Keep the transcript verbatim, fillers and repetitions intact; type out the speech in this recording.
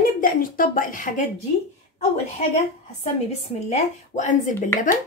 نبدأ نطبق الحاجات دي. أول حاجة هسمي بسم الله وانزل باللبن.